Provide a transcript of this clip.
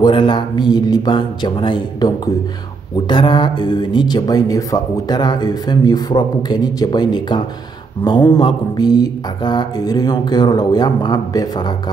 Wɛrɛ la min ye Liban jamana ye. Donc u taara ni cɛba in de fa, u taara fɛn min ye frappe kɛ ni cɛba in de kan. Maa o maa kun bi a ka réunion kɛyɔrɔ la, o y'a maa bɛɛ faga ka.